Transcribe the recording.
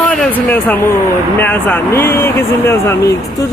Meus amores, minhas amigas e meus amigos, tudo